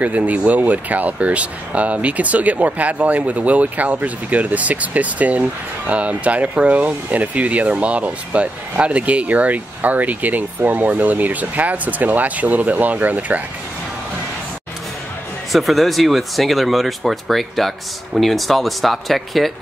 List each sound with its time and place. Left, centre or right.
0.0 s speech: right
15.5 s speech: centre